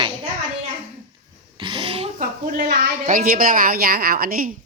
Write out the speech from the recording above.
ได้วันนี้นะ โอ้ย ขอบคุณหลายๆ เด้อ ของทิพย์บ่ต้องเอาหยัง เอาอันนี้